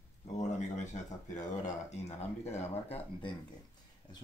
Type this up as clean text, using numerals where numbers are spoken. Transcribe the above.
Hola amigos, me esta aspiradora inalámbrica de la marca Denke. Es